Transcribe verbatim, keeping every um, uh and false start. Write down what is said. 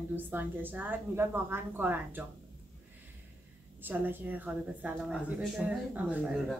دوستان کشد. میلاد واقعا این کار انجام داد. ایشالله که خدا به سلامتی بده. شما. آفرین.